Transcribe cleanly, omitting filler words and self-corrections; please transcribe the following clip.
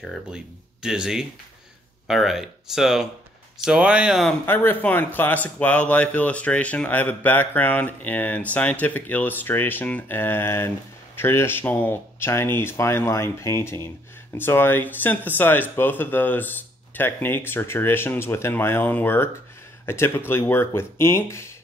Terribly dizzy. All right, so I riff on classic wildlife illustration. I have a background in scientific illustration and traditional Chinese fine line painting. And so I synthesize both of those techniques or traditions within my own work. I typically work with ink.